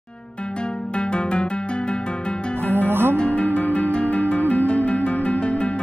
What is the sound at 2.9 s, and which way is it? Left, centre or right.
Music, right.